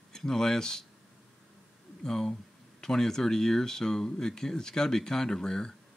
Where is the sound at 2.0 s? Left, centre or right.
Centre.